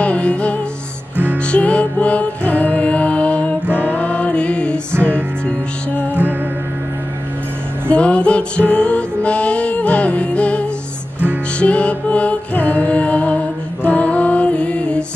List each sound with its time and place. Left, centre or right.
0.0 s music: left
1.1 s music: right
1.5 s music: left
3.6 s music: right
3.9 s music: left
7.9 s music: centre